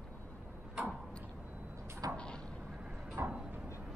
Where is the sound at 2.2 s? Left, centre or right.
Centre.